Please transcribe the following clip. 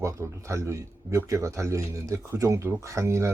박들도 몇 개가 달려 있는데 그 정도로 강인한.